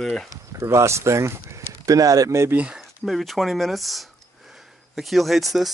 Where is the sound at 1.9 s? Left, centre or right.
Right.